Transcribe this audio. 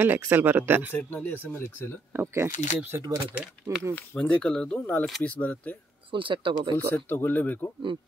L XL ಬರುತ್ತೆ. ಒಂದು set ನಲ್ಲಿ S, M, L, XL. ಈ ಟೈಪ್ ಸೆಟ್ ಬರುತ್ತೆ. ಹ್ಞೂ ಹ್ಞೂ ಒಂದೇ ಕಲರ್ದು ನಾಲ್ಕು ಪೀಸ್ ಬರುತ್ತೆ. ಫುಲ್ ಸೆಟ್ ತಗೋಬೇಕು. Full set ತಗೊಳ್ಳೇಬೇಕು.